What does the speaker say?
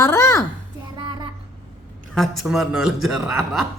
അച്ഛൻ പറഞ്ഞ പോലെ ജെറാറ.